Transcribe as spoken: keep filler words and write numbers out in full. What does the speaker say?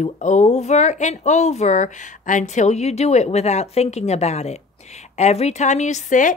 Over and over until you do it without thinking about it. Every time you sit,